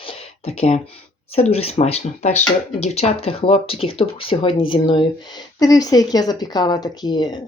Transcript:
Таке. Це дуже смачно. Так що, дівчатка, хлопчики, хто був сьогодні зі мною, дивився, як я запікала такі.